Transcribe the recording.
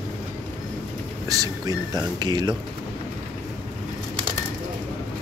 50 ang kilo.